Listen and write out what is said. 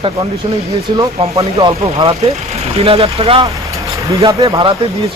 একটা কন্ডিশনেই দিয়েছিল কোম্পানিকে অল্প ভাড়াতে, 3000 টাকা বিঘাতে ভাড়াতে দিয়েছিল।